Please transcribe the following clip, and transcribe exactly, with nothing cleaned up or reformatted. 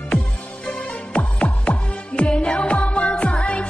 月亮娃娃在。